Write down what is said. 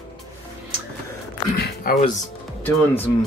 I was doing some